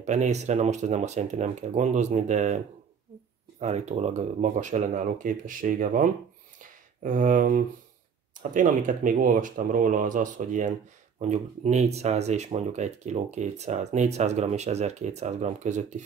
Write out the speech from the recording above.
Penészre. Na most ez nem azt jelenti, nem kell gondozni, de állítólag magas ellenálló képessége van. Hát én amiket még olvastam róla, az az, hogy ilyen mondjuk 400 és mondjuk 1 kg 200, 400 g és 1200 g közötti.